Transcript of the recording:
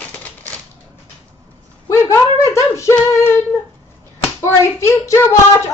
We've got a redemption for a Future Watch.